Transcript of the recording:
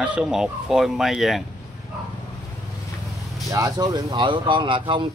Số 1 phôi mai vàng. Dạ, số điện thoại của con là 0.